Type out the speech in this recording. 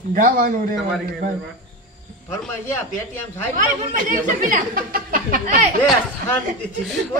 ગાવાનું રે તમારી કઈ ભાઈ. ફરમાઈશ છે, આ પેટી આમ સાઈડ મારી ફરમાઈશ આવી છે પેલા. બે શાંતિથી.